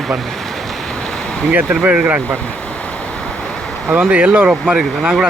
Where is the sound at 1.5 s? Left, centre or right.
Right.